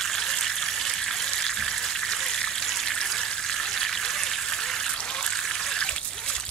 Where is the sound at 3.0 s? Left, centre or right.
Centre.